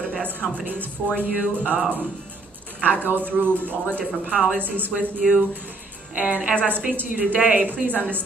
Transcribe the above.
The best companies for you. I go through all the different policies with you. And as I speak to you today, please understand.